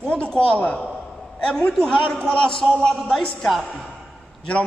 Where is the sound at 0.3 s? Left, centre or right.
Centre.